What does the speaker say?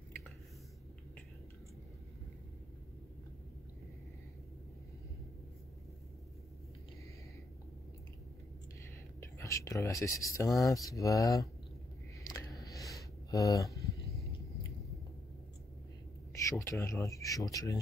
بخش drive assist system است و short range.